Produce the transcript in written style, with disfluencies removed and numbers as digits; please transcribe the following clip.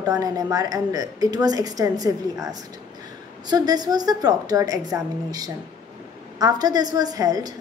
NMR, and it was extensively asked. So this was the proctored examination. After this was held,